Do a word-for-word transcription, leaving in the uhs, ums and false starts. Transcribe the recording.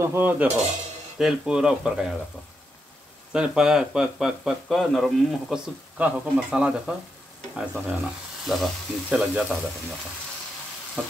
हो देखो तेल पूरा ऊपर का देखो सर पक पक पक पक का नरम होकर सूखा होकर मसाला देखो ऐसा है ना, देखो नीचे लग जाता है देखो देखो।